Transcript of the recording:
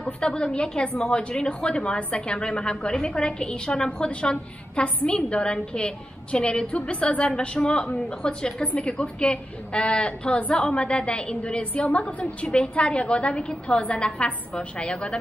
گفته بودم یکی از مهاجرین خود ما هست که همراه ما همکاری می‌کنه که ایشان هم خودشان تصمیم دارن که channel یوتیوب بسازن و شما خودش قسمی که گفت که تازه آمده در اندونزیا، ما گفتم چی بهتر یک آدمی که تازه نفس باشه، یک آدمی.